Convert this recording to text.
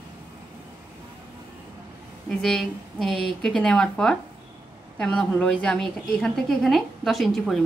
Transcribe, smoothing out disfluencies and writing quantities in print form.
এই যে কেটে নেওয়ার পর কেমন হলো, এই যে আমি এখান থেকে এখানে 10 ইঞ্চি পরিমাণ।